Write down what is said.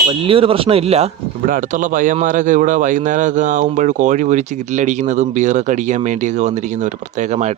വലിയൊരു പ്രശ്നമില്ല. ഇവിടെ അടുത്തുള്ള പയ്യന്മാരൊക്കെ ഇവിടെ വൈകുന്നേരമൊക്കെ ആകുമ്പോൾ കോഴി പൊരിച്ച് ഗ്രില്ലടിക്കുന്നതും ബിയറൊക്കെ അടിക്കാൻ വേണ്ടിയൊക്കെ വന്നിരിക്കുന്ന ഒരു പ്രത്യേകമായിട്ട്.